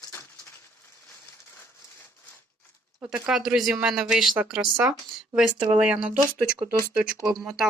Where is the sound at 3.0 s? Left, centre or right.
Centre.